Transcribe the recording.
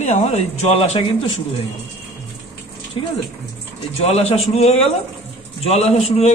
আমার এই জল আসা কিন্তু শুরু হয়ে গেল, ঠিক আছে? এই জল আসা শুরু হয়ে গেল, জল আসা শুরু হয়ে।